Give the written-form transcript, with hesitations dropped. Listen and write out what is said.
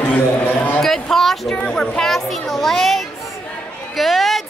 Good posture. We're passing the legs. Good.